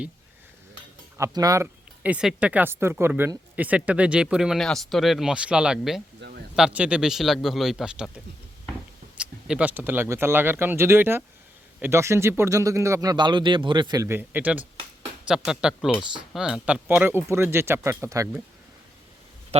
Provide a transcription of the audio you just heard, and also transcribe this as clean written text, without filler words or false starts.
আপনার এই সাইডটাকে আস্তর করবেন, এই সাইডটাতে যে পরিমাণে আস্তরের মশলা লাগবে তার চাইতে বেশি লাগবে হলো এই পাশটাতে, এই পাশটাতে লাগবে। তার লাগার কারণ যদিও এটা এই 10 ইঞ্চি পর্যন্ত কিন্তু আপনার বালু দিয়ে ভরে ফেলবে, এটার চ্যাপ্টারটা ক্লোজ, হ্যাঁ, তারপরে উপরের যে চ্যাপ্টারটা থাকবে।